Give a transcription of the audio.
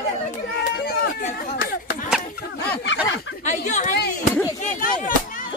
Ay, yo, ay.